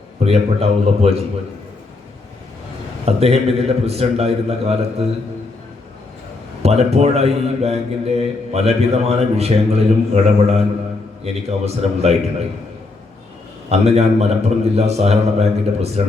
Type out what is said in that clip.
പ്രിയപ്പെട്ട ഉള്ളപ്പോജി, അദ്ദേഹം ഇതിന്റെ പ്രസിഡന്റായിരുന്ന കാലത്ത് പലപ്പോഴായി ഈ ബാങ്കിന്റെ പലവിധമായ വിഷയങ്ങളിലും ഇടപെടാൻ എനിക്ക് അവസരമുണ്ടായിട്ടുണ്ട്. അന്ന് ഞാൻ മലപ്പുറം ജില്ലാ സഹകരണ ബാങ്കിന്റെ പ്രസിഡന്റ്.